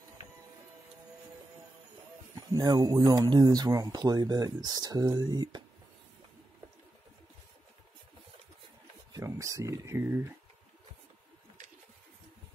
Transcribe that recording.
Now what we're going to do is we're going to play back this tape. If y'all can see it here.